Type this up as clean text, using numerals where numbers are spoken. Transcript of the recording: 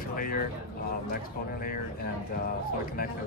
Layer, max pooling layer, and fully connected.